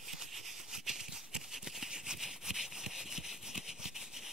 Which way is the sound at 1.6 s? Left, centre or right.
Centre.